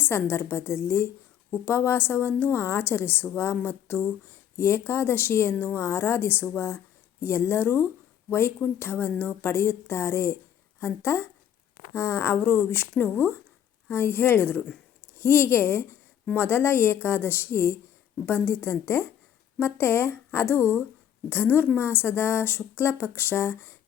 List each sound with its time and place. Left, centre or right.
0.0 s a woman's voice: left
1.5 s a woman's voice: left
1.7 s a woman's voice: left